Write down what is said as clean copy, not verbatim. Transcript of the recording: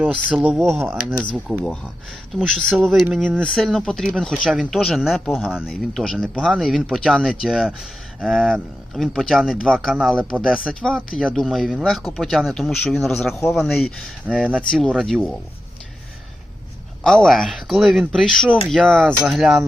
Силового, а не звукового. Тому що силовий мені не сильно потрібен, хоча він теж непоганий. Він теж непоганий, він потягне два канали по 10 Вт. Я думаю, він легко потягне, тому що він розрахований на цілу радіолу. Але коли він прийшов, я заглянув.